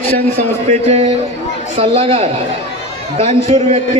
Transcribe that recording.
शिक्षण संस्थेचे सल्लागार, दानशूर व्यक्ती.